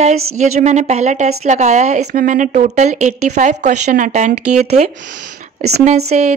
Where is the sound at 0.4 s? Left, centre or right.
Right.